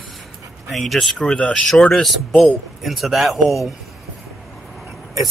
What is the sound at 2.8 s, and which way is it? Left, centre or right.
Speech, centre.